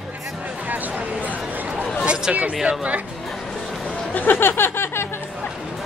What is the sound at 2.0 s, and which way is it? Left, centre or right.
Speech, right.